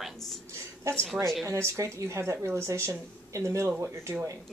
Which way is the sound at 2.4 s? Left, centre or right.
Right.